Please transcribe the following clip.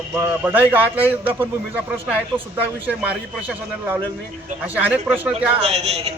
बडाई गावातलाही दफनभूमीचा प्रश्न आहे, तो सुद्धा विषय मार्गी प्रशासनाने लावलेला नाही. असे अनेक प्रश्न त्या.